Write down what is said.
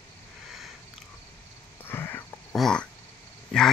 Right. Yeah.